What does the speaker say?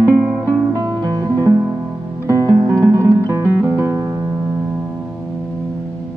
(no speech)